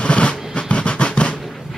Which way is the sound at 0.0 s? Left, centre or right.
Left.